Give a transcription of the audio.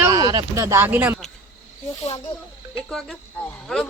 અરે પૂરા દાગીના. 1 વાગે. 1 વાગે.